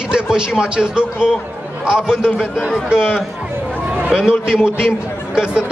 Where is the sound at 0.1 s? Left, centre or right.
Centre.